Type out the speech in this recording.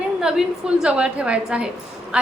नवीन फूल जवळ ठेवायचं आहे.